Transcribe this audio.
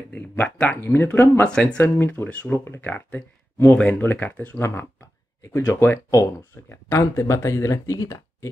Delle battaglie in miniatura, ma senza miniature, solo con le carte, muovendo le carte sulla mappa. E quel gioco è Honus, che ha tante battaglie dell'antichità e